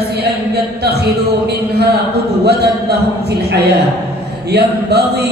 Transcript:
أن يتخذوا منها قدوة لهم في الحياة. ينبغي.